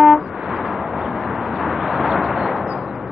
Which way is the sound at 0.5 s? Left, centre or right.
Centre.